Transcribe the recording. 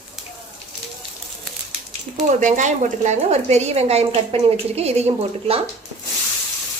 இப்போ ஒரு வெங்காயம் போட்டுக்கலாங்க. ஒரு பெரிய வெங்காயம் கட் பண்ணி வச்சுருக்கேன், இதையும் போட்டுக்கலாம்.